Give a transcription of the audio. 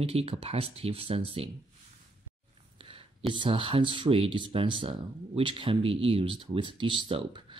Capacitive sensing. It's a hands-free dispenser which can be used with dish soap.